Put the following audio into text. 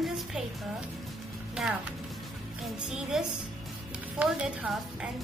This paper. Now, you can see this, fold it half and